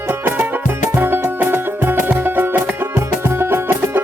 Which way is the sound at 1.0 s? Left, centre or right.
Right.